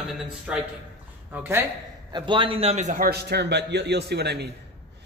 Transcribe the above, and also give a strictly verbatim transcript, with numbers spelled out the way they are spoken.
And then striking, okay? Uh, blinding them is a harsh term, but you'll, you'll see what I mean.